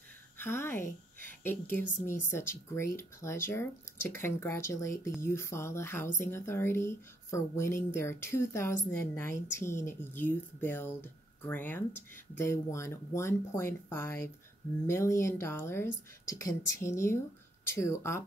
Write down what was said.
Hi, it gives me such great pleasure to congratulate the Eufaula Housing Authority for winning their 2019 YouthBuild grant. They won $1.5 million to continue to